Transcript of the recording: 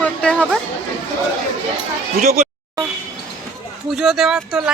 করতে হবে। পুজো দেওয়ার তো।